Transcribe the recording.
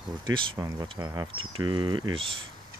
For this one, what I have to do is